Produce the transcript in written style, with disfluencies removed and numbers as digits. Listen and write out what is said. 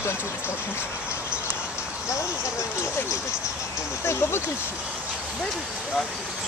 Тихо, выключи. Выключи.